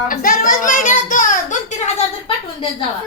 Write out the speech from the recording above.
दररोज महिन्याला 2-3 हजार तरी पाठवून देत जावा.